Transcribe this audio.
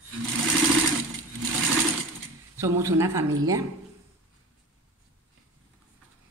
Somos una familia.